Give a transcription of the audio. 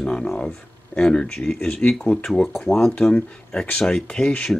None of energy is equal to a quantum excitation.